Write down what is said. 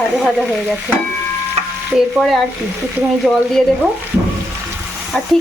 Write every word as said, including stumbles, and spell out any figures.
ভাজা ভাজা হয়ে গেছে। এরপরে আর কি একটুখানি জল দিয়ে দেবো। আর ঠিক।